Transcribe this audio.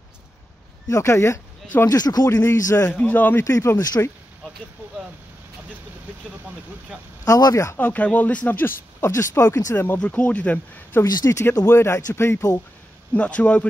You okay, yeah? So I'm just recording these army people on the street. I've just put the pictures up on the group chat. Oh, have you? Okay, well, listen, I've just spoken to them. I've recorded them. So we just need to get the word out to people not to open.